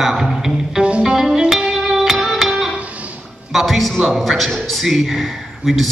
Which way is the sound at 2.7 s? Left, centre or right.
Right.